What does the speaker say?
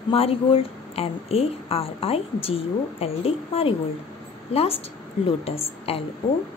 Marigold, MARIGOLD, marigold. Last, lotus, LO.